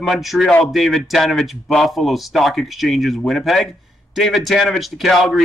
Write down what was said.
Montreal, David Tanovich, Buffalo Stock Exchanges, Winnipeg. David Tanovich to Calgary,